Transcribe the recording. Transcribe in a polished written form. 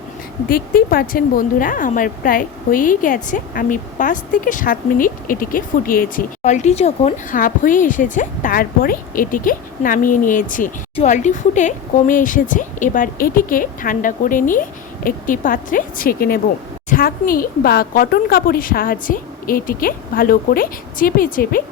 দেখতেই পাচ্ছেন বন্ধুরা, আমার প্রায় হয়েই গেছে। আমি 5 থেকে 7 মিনিট এটিকে ফুটিয়েছি। জলটি যখন হাফ হয়ে এসেছে তারপরে এটিকে নামিয়ে নিয়েছি। জলটি ফুটে কমে এসেছে। এবার এটিকে ঠান্ডা করে নিয়ে একটি পাত্রে ছেঁকে নেব। ছাঁকনি বা কটন কাপড়ের সাহায্যে এটিকে ভালো করে চেপে চেপে।